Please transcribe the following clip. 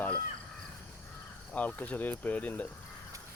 ആൾക്ക് ചെറിയൊരു പേടിയുണ്ട്.